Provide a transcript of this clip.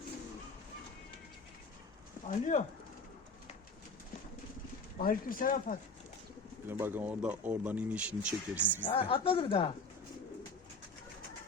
Alo. Aleykümselam Fatih. Yine bakın oradan inişini çekeriz biz de. Ha, atmadı mı daha?